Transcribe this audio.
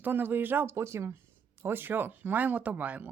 Хто не виїжджав, потім ось що маємо, то маємо.